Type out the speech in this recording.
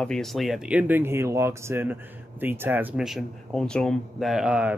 Obviously, at the ending, he locks in the Tazmission onto him that